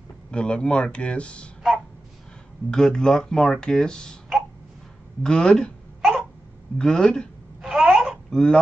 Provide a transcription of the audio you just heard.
Good luck, Marcus. Good luck, Marcus. Good. Good. Luck.